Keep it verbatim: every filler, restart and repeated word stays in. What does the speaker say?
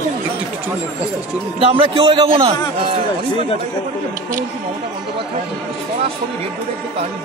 এটা আমরা কেউ এগাবো না। মুখ্যমন্ত্রী মমতা বন্দ্যোপাধ্যায় সরাসরি রেড রোডের যে।